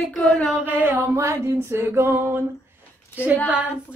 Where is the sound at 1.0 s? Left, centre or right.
Right.